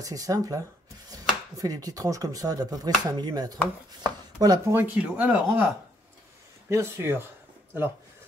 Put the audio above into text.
C'est simple, hein. On fait des petites tranches comme ça d'à peu près 5 mm. Hein. Voilà, pour 1 kilo. Alors, on va, bien sûr. Alors,